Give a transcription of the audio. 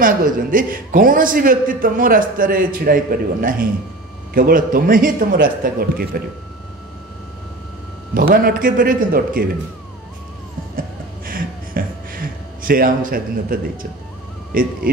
ମା କହୁଛନ୍ତି, କୌଣସି ବ୍ୟକ୍ତି ତୁମ ରାସ୍ତାରେ ଛିଡ଼ା ହେଇପାରିବ ନାହିଁ, କେବଳ ତୁମେ ହିଁ ତୁମ ରାସ୍ତାକୁ ଅଟକେଇ ପାରିବ। ଭଗବାନ ଅଟକେଇ ପାରିବେ, କିନ୍ତୁ ଅଟକେଇବେନି। ସେ ଆମକୁ ସ୍ୱାଧୀନତା ଦେଇଛନ୍ତି।